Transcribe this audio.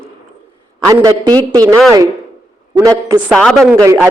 அந்த தீட்டினால் உனக்கு சாபங்கள்.